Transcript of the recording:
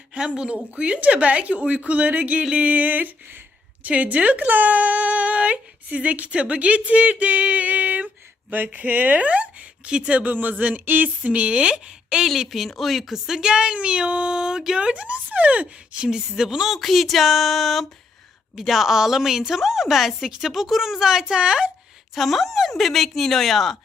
Hem bunu okuyunca belki uykuları gelir. Çocuklar, size kitabı getirdim. Bakın, kitabımızın ismi Elif'in Uykusu Gelmiyor. Gördünüz mü? Şimdi size bunu okuyacağım. Bir daha ağlamayın, tamam mı? Ben size kitap okurum zaten. Tamam mı bebek Niloya?